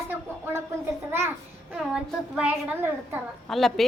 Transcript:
ಉಣಕ್ ಕುಂತಿರ್ತಾರ, ಒಂದು ತುತ್ತು ಬಾಯಾಗಡ ಅಂದ್ರೆ ಇಡ್ತಾರ. ಅಲ್ಲಪ್ಪಿ.